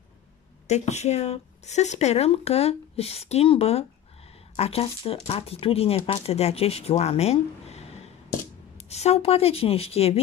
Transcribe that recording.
Deci să sperăm că își schimbă această atitudine față de acești oameni sau poate, cine știe,